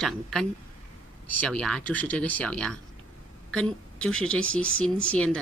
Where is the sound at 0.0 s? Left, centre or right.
Centre.